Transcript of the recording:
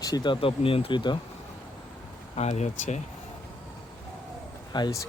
শীতাতপ নিয়ন্ত্রিত। আর হচ্ছে হাই।